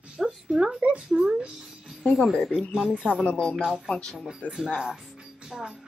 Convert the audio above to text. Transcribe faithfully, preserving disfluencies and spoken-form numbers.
Oops, not this one. Hang on, baby. Mommy's having a little malfunction with this mask. Oh.